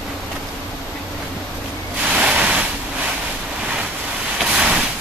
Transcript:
(no speech)